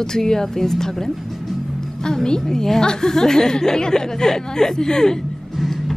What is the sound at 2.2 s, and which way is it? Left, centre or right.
Speech, left.